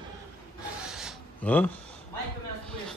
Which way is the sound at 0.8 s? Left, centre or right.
Centre.